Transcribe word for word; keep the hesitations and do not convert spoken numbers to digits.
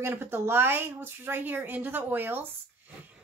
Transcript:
We're gonna put the lye, which is right here, into the oils.